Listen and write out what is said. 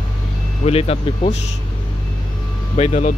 Will it not be pushed by the load?